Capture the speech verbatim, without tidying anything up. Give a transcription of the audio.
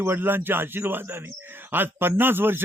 वडिलांच्या आशीर्वादाने आज पन्नास वर्ष.